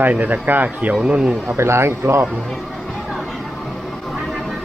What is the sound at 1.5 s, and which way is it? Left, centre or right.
Speech, right.